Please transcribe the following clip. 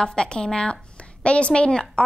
That came out. They just made an